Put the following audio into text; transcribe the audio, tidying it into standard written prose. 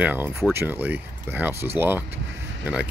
Now, unfortunately, the house is locked and I